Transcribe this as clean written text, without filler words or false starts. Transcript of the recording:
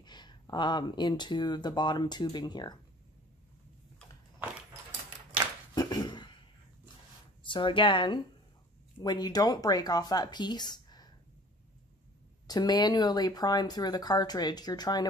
into the bottom tubing here. So again, when you don't break off that piece, to manually prime through the cartridge, you're trying to